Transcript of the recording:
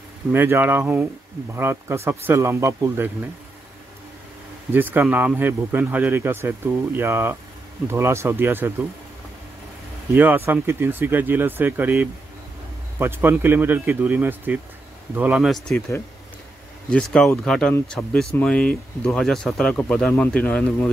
मैं जा रहा हूँ भारत का सबसे लंबा पुल देखने, जिसका नाम है भूपेन हजारिका सेतु या धोला सदिया सेतु। यह असम के तिनसुकिया जिले से करीब 55 किलोमीटर की दूरी में स्थित धोला में स्थित है, जिसका उद्घाटन 26 मई 2017 को प्रधानमंत्री नरेंद्र मोदी।